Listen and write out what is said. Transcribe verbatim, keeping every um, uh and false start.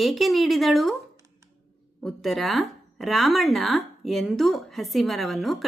ಏಕೆ ನೀಡಿದಳು? ಉತ್ತರ: ರಾಮಣ್ಣ ಎಂದೂ ಹಸಿ ಮರವನ್ನು.